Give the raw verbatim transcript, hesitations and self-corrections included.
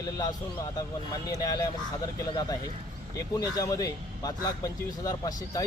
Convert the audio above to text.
केलेला असून आता माननीय न्यायालयामध्ये सादर केलं जात आहे. एकूण याच्यामध्ये पाच लाख पंचवीस हजार पाचशे चाळीस.